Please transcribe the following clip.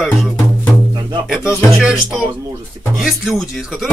Жил. Тогда Это означает, что есть люди, с которыми